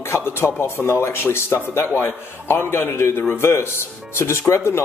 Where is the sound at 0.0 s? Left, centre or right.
Left.